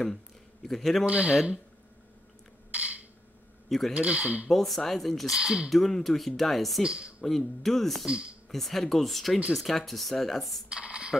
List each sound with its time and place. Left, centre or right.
0.0 s a man's voice: centre
1.0 s speech: right
2.7 s a sound: right
3.6 s speech: centre
3.9 s speech: right
4.5 s speech: centre
5.3 s speech: centre
5.7 s speech: centre
6.8 s speech: centre
7.2 s speech: centre
8.0 s speech: centre
8.5 s speech: centre
10.7 s a sound: right